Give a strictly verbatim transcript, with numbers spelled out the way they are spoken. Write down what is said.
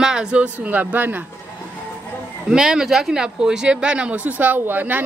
Azosunga bana. Même tozalaki na projet bana mosusu awa.